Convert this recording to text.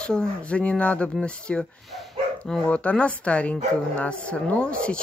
За ненадобностью. Вот, она старенькая у нас, но сейчас.